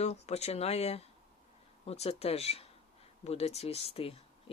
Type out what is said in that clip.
Починає, оце теж буде цвісти.